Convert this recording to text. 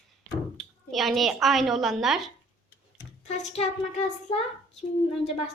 Yani aynı olanlar. Taş kağıt makasla kimin önce.